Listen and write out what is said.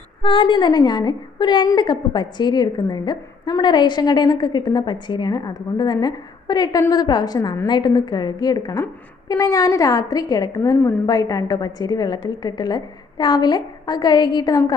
ആദ്യം തന്നെ ഞാൻ ഒരു 2 കപ്പ് പച്ചരി എടുക്കുന്നുണ്ട്. നമ്മുടെ റേഷൻ കടയിൽ നിന്നൊക്കെ കിട്ടുന്ന പച്ചരിയാണ്. അതുകൊണ്ട് തന്നെ ഒരു 8-9 പ്രാവശ്യം നന്നായിട്ടൊന്ന് കഴുകിയെടുക്കണം. പിന്നെ ഞാൻ രാത്രി കിടക്കുന്നതിന് മുൻപായിട്ടാണ് കേട്ടോ പച്ചരി വെള്ളത്തിലിട്ടിട്ടുള്ളത്. രാവിലെ അത് കഴുകിയിട്ട് നമുക്ക്